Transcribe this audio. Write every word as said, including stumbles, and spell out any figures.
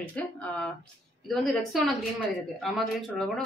உங்களுக்கு இது வந்து ரெக்ஸோனா க்ரீன் மாதிரி இருக்குது. ராமா க்ரீன் சொல்ல கூட.